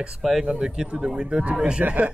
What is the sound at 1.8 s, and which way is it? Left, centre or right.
Speech, right.